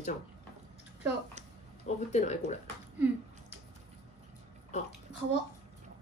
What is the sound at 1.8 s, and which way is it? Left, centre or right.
Speech, left.